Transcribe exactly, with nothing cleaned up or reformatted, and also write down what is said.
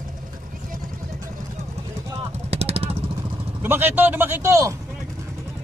Dumaki ito, dumaki ito.